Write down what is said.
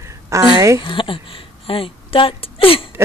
I. I. Dot.